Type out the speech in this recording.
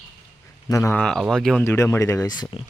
ನಾನು ಅವಾಗೇ ಒಂದು ವಿಡಿಯೋ ಮಾಡಿದೆ ಗೈಸ್.